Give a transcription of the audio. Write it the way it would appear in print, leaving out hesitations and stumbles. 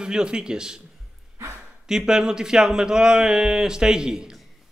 Βιβλιοθήκες. Τι παίρνω, τι φτιάχνουμε τώρα, στέγη.